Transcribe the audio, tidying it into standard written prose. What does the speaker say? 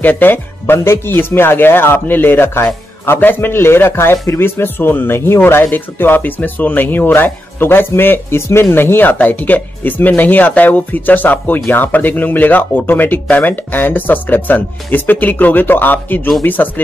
कहते हैं बंदे की इसमें आ गया है, आपने ले रखा है। अब गाइस मैंने ले रखा है फिर भी इसमें शो नहीं हो रहा है, देख सकते हो आप इसमें शो नहीं हो रहा है। तो गाइस मैं इसमें नहीं आता है, ठीक है, इसमें नहीं आता है वो फीचर्स आपको यहाँ पर देखने को मिलेगा, automatic payment and subscription. इस पे क्लिक करोगे तो आपकी जो भी